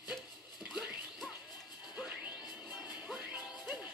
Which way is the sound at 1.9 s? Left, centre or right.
Centre.